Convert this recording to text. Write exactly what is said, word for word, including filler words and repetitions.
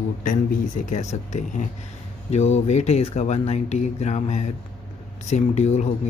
Ten भी इसे कह सकते हैं। जो वेट है इसका एक सौ नब्बे ग्राम है। सिम ड्यूल होगी।